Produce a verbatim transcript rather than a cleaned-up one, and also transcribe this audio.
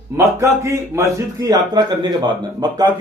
मक्का की मस्जिद की यात्रा करने के बाद में, मक्का।